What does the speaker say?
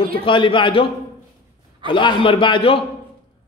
البرتقالي بعده، الأحمر بعده.